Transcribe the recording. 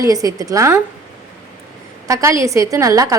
சேர்த்துக்கலாம். தக்காளியை சேர்த்து நல்லா